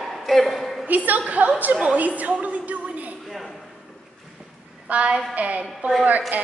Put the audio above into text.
Table. He's so coachable. He's totally doing it. Yeah. 5 and 4 and.